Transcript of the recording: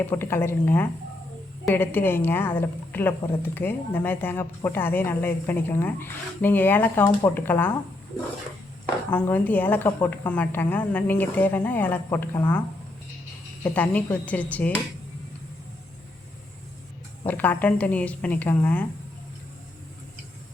போட்டு கலருங்க. எடுத்து வைங்க. அதில் புட்டில் போடுறதுக்கு இந்த மாதிரி தேங்காய் பூ போட்டு அதையும் நல்லா இது பண்ணிக்கோங்க. நீங்கள் ஏலக்காவும் போட்டுக்கலாம். அவங்க வந்து ஏலக்காய் போட்டுக்க மாட்டாங்க. நீங்கள் தேவைன்னா ஏலக்காய் போட்டுக்கலாம். இப்போ தண்ணி கொதிச்சிருச்சு. ஒரு காட்டன் துணி யூஸ் பண்ணிக்கோங்க.